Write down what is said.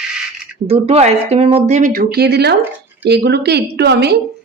দুটো আইসক্রিমের মধ্যে আমি ঢুকিয়ে দিলাম। এগুলোকে একটু আমি